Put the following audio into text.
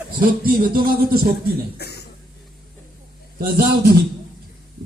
শক্তি হবে, তোমাকে তো শক্তি নাই। তা যাও দেখি।